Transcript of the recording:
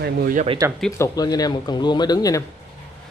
20 giá 700 tiếp tục lên nha anh em, một cần lua mới đứng nha anh em.